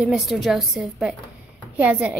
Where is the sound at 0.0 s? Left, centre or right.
Centre.